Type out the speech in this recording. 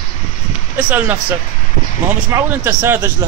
اسأل نفسك، ما هو مش معقول انت ساذج.